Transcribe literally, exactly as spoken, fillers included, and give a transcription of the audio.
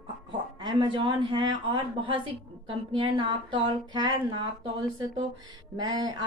Amazon है और बहुत सी कंपनियां, नापतोल। खैर नापतोल से तो मैं।